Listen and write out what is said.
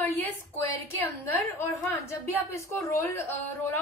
ये स्क्वायर के अंदर। और हाँ, जब भी आप इसको रोल।